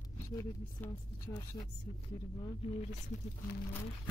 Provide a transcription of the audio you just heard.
Şöyle lisanslı çarşaf setleri var. Nevresim takımı var.